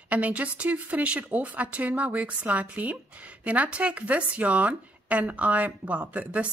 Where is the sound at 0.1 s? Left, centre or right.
Centre.